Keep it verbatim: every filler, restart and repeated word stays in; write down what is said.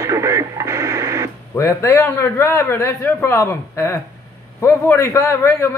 Quebec. Well, if they own their driver, that's their problem. Uh, four forty-five radio.